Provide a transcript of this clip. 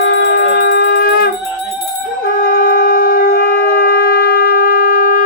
Radhe Krishna.